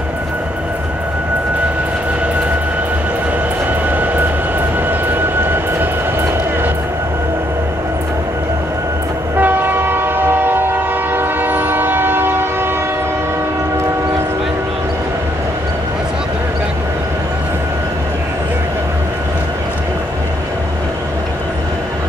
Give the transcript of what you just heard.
Right or not? I saw Larry back there.